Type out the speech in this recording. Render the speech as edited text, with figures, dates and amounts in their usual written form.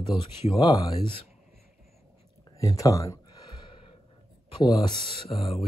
Those QIs in time. Plus, we